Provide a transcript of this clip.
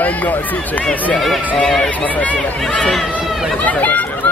I'm not a teacher per se. It's my first year working.